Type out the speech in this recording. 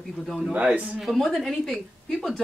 People don't know. Nice. But more than anything, people don't.